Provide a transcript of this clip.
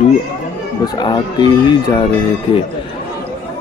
बस आते ही जा रहे थे।